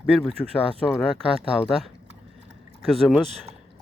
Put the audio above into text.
1,5 saat sonra Kartal'da kızımız.